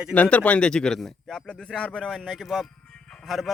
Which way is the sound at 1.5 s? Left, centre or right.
Centre.